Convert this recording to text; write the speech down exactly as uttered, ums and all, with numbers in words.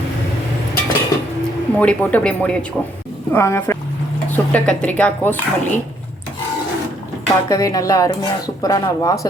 மூடி போட்டு அப்படியே மூடி வச்சுக்குவோம். வாங்க, சுட்ட கத்திரிக்காய் கோஸ் மல்லி பார்க்கவே நல்லா அருமையாக சூப்பரான வாசம்.